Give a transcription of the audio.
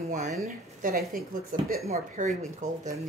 One that I think looks a bit more periwinkle than